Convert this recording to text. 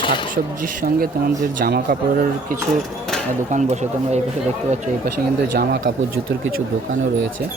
শাকসবজির সঙ্গে তোমাদের জামা কাপড়ের কিছু দোকান বসে। তোমরা এই পাশে দেখতে পাচ্ছ, এই পাশে কিন্তু জামা কাপড় জুতোর কিছু দোকানও রয়েছে।